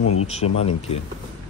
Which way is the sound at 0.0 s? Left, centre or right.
Left.